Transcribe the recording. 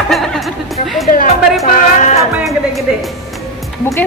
Aku 8. Memberi peluang sama yang gede-gede. Buke.